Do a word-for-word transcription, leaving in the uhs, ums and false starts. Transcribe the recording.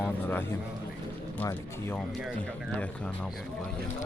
Rahim. Maliki yevmiddin. İyyaka na'budu ve iyyaka.